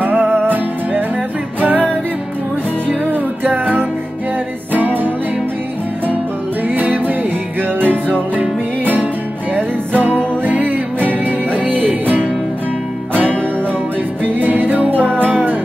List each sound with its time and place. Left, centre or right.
0.0 s music: right
1.6 s music: right
2.9 s music: right
6.7 s music: right
9.6 s music: right
14.2 s music: right